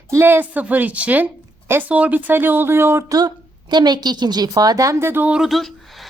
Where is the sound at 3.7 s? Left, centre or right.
Right.